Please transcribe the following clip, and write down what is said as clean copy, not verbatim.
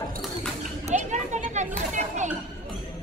Eh, ganun talaga, new term eh.